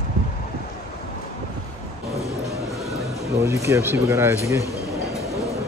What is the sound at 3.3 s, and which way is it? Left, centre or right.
Speech, centre.